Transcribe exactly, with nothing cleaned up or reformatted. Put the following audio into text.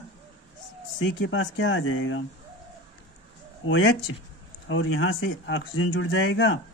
सी के पास क्या आ जाएगा, ओ एच, और यहाँ से ऑक्सीजन जुड़ जाएगा।